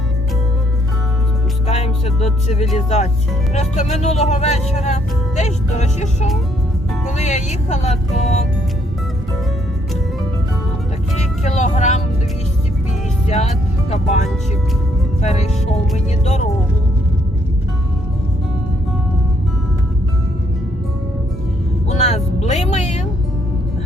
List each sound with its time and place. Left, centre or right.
1.6 s music: centre
2.7 s speech: centre
11.4 s speech: centre
13.2 s speech: centre
21.8 s speech: centre